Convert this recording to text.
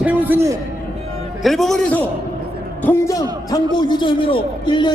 최은순이 대법원에서 통장 잔고 위조 혐의로 1년.